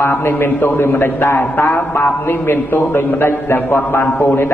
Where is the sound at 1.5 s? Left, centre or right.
Left.